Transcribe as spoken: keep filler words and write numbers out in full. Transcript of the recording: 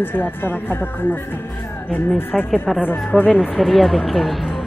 Ha trabajado con nosotros. El mensaje para los jóvenes sería de que